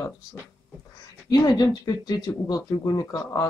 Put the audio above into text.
Градусов. И найдем теперь третий угол треугольника.